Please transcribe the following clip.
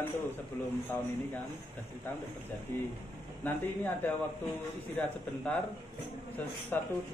Tuh sebelum tahun ini kan sudah cerita udah terjadi. Nanti ini ada waktu istirahat sebentar, satu.